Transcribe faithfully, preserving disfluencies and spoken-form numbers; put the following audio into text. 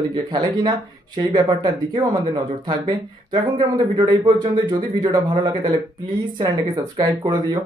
লিগে খেলে কিনা সেই ব্যাপারটার দিকেও আমাদের নজর থাকবে। তো এখনকার মধ্যে ভিডিওটা এই পর্যন্ত। যদি ভিডিওটা ভালো লাগে তাহলে প্লিজ চ্যানেলটাকে সাবস্ক্রাইব করে দিও।